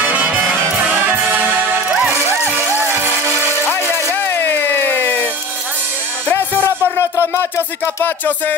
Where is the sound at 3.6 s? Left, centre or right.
Left.